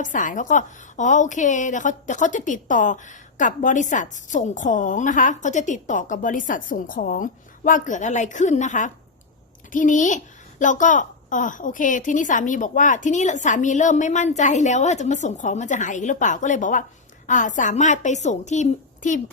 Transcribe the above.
สายเขาก็อ๋อโอเคเดี๋ยวเขาจะติดต่อกับบริษัทส่งของนะคะเขาจะติดต่อกับบริษัทส่งของว่าเกิดอะไรขึ้นนะคะ ทีนี้เราก็อ๋อโอเค ทีนี้สามีบอกว่า ทีนี้สามีเริ่มไม่มั่นใจแล้วว่าจะมาส่งของมันจะหายอีกหรือเปล่าก็เลยบอกว่าสามารถไปส่งที่